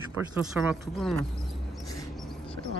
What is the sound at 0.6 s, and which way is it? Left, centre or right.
Speech, centre.